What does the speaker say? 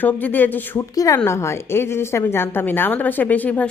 সবজি দিয়ে যে শুটকি রান্না হয় এই জিনিসটা আমি জানতামই না। আমাদের বাসায় বেশিরভাগ